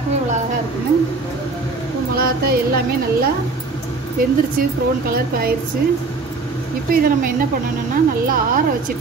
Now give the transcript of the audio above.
இவ்வளோ அழகாக இருக்குன்னு. இப்போ மிளகாத்தான் எல்லாமே நல்லா வெந்துருச்சு, ப்ரௌன் கலருக்கு ஆயிடுச்சு. இப்போ இதை நம்ம என்ன பண்ணணும்னா நல்லா ஆற வச்சுட்டு.